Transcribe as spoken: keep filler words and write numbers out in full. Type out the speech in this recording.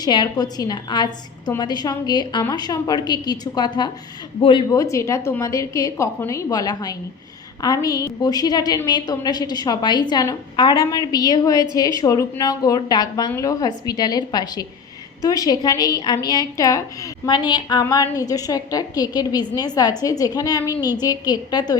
Share করছি না। আজ তোমাদের সঙ্গে আমার সম্পর্কে কিছু কথা বলবো, যেটা তোমাদেরকে কখনোই বলা হয়নি। আমি বসিরহাটের মেয়ে, তোমরা সেটা সবাই জানো। আর আমার বিয়ে হয়েছে স্বরূপনগর ডাকবাংলো হসপিটালের পাশে। তো সেখানেই আমি একটা মানে আমার নিজস্ব একটা কেকের বিজনেস আছে, যেখানে আমি নিজে কেকটা তৈরি।